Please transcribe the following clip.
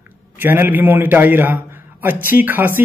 Channel भी monetise रहा, अच्छी खासी।